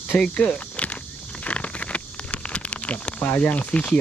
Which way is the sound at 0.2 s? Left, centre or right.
Left.